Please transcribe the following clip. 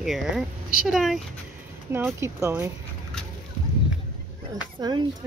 Here. Should I? No, I'll keep going. Asante.